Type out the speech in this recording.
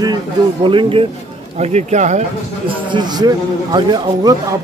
जो बोलेंगे आगे क्या है, इस चीज़ से आगे अवगत आप।